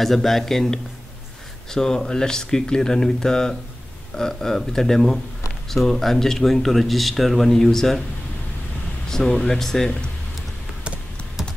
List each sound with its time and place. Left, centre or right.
0.0 s speech: centre
9.1 s speech: centre
11.4 s typing: centre